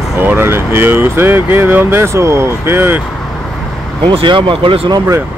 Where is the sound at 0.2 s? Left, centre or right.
Right.